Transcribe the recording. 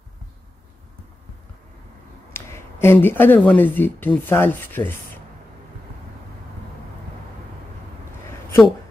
And the other one is the tensile stress. So